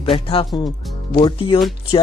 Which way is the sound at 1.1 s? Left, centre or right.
Centre.